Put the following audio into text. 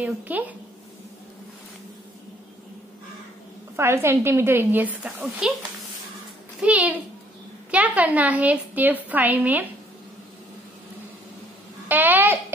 Okay, 5 centimetre radius का। Okay, फिर क्या करना है स्टेप 5 में,